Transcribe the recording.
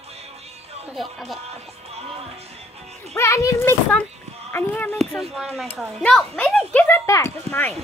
Okay. Wait, I need to make some. I need to make some. One of my colors. No, maybe give that back. That's mine.